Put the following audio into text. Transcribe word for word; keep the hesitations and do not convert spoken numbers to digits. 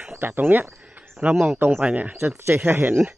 จากตรงเนี้ย เรามองตรงไปเนี่ยจะจะเห็น